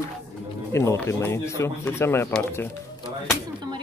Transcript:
И ноты мои. Все, это вся моя партия.